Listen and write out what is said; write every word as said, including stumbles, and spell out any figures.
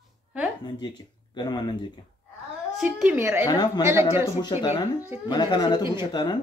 Nan jeeqin. Ganamaan nan jeeqin. Sitti meera. Kanaaf mana kana anatu bulcha taanaan mana kana anatu bulcha taanaan.